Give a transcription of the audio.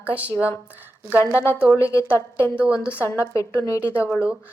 ಶಿವಂ. ಗಂಡನ ತೋಳಿಗೆ ಥಟ್ಟೆಂದು ಒಂದು ಸಣ್ಣ ಪೆಟ್ಟು ನೀಡಿದವಳು.